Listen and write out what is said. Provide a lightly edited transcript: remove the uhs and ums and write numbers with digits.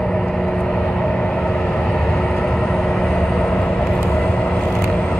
(no speech)